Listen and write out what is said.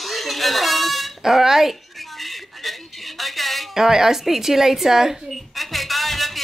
All right. Okay. All right, I'll speak to you later. Okay, bye. Love you.